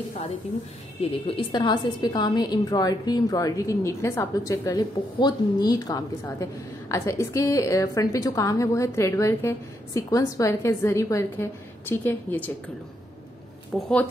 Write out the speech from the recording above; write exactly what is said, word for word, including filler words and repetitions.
दिखा देती हूँ। ये देखो इस तरह से इस पे काम है। एम्ब्रॉयडरी एम्ब्रॉयडरी की नीटनेस आप लोग चेक कर ले, बहुत नीट काम के साथ है। अच्छा, इसके फ्रंट पे जो काम है वो है थ्रेड वर्क है, सीक्वेंस वर्क है, जरी वर्क है, ठीक है। ये चेक कर लो, बहुत।